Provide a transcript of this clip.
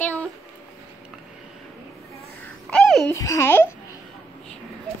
Hey.